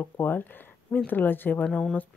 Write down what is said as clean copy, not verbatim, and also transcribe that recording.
Cual, mientras la llevan a un hospital.